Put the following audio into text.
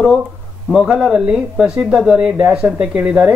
ಮೊಘಲರಲ್ಲಿ ಪ್ರಸಿದ್ಧ ದೊರೆ ಡ್ಯಾಶ್ ಅಂತ ಕೇಳಿದ್ದಾರೆ.